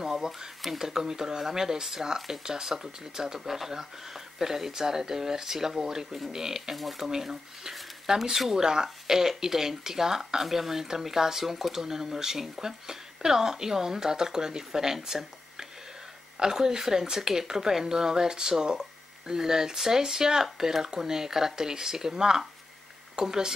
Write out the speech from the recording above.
Nuovo, mentre il gomitolo alla mia destra è già stato utilizzato per realizzare diversi lavori, quindi è molto meno. La misura è identica, abbiamo in entrambi i casi un cotone numero 5, però io ho notato alcune differenze. Alcune differenze che propendono verso il Sesia per alcune caratteristiche, ma complessivamente.